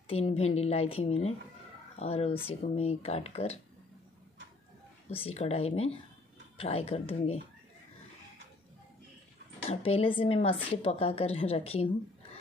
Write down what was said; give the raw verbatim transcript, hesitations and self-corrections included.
तीन भिंडी लाई थी मैंने और उसी को मैं काट कर उसी कढ़ाई में फ्राई कर दूँगी। और पहले से मैं मछली पका कर रखी हूँ।